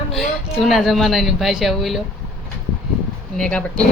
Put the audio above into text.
જૂના જમાનાની ભાષા બોલ્યો. ને એક આપણે.